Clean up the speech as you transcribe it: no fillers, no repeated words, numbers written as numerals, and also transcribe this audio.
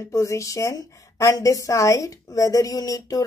Position and decide whether you need to